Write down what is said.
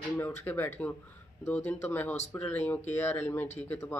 मैं उठ के बैठी हूँ। 2 दिन तो मैं हॉस्पिटल रही हूँ KRL में, ठीक है। तो।